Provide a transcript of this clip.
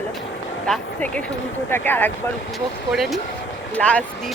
কাছ থেকে সমুদ্রটাকে আর একবার উপভোগ করে নিই। লাস্ট দিন।